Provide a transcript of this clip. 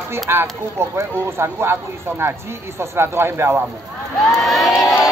Tapi aku pokoknya urusanku aku iso ngaji, iso silaturahim mbek awakmu.